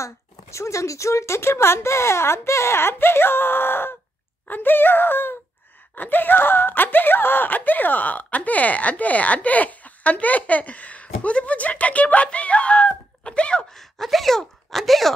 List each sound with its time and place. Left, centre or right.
0.0 s speech: left; by 13.7 s centre
13.7 s speech: centre